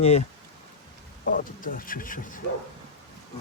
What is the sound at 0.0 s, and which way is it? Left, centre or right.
Speech, left.